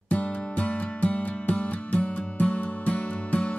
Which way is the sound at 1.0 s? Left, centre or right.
Left.